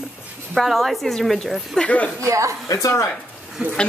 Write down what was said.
Brad, all I see is your midriff. Good. Yeah. It's all right.